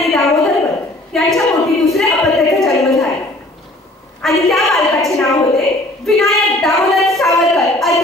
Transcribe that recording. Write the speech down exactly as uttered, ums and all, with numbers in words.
दामोदर पंत यांच्या पोटी दुसऱ्या अपत्याचा जन्म झाला आणि त्या बालकाचे नाव होते विनायक दामोदर सावरकर.